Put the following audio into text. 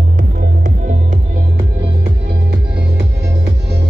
(no speech)